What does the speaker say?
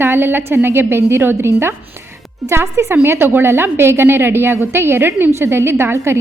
ದಾಲೆಲ್ಲ ಚೆನ್ನಾಗಿ ಬೆಂದಿರೋದ್ರಿಂದ ಜಾಸ್ತಿ ಸಮಯ ತಗೊಳ್ಳಲ್ಲ, ಬೇಗನೆ ರೆಡಿಯಾಗುತ್ತೆ. 2 ನಿಮಿಷದಲ್ಲಿ ದಾಲ್ ಕರಿ.